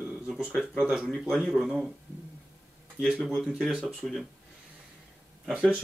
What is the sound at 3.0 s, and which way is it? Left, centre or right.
Speech, centre.